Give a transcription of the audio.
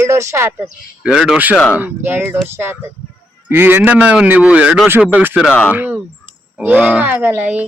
2 ವರ್ಷ ಆತದ. 2 ವರ್ಷ? 2 ವರ್ಷ ಆತದ. ಈ ಎಣ್ಣೆನ ನೀವು 2 ವರ್ಷ ಉಪಯೋಗಿಸ್ತೀರಾ? ಏನು ಆಗಲ್ಲ. ಈಗ.